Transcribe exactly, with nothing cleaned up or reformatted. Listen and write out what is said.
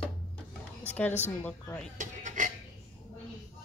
This guy doesn't look right.